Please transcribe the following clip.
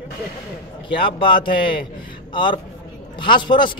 क्या बात है। और फास्फोरस।